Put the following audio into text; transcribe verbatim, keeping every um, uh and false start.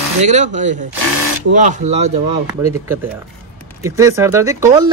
देख रहे हो, हाय हाय वाह लाजवाब। बड़ी दिक्कत है यार, इतने सरदर्दी कौन।